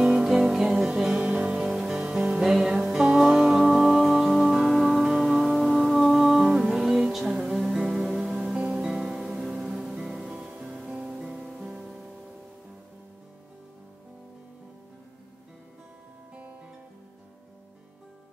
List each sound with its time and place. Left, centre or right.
0.0 s music: centre